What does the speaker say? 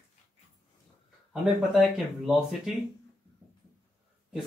हमें पता है कि वेलोसिटी।